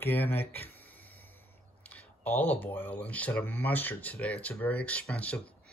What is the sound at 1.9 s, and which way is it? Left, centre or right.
Speech, left.